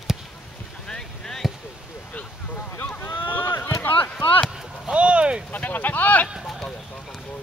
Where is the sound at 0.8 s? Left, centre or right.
Centre.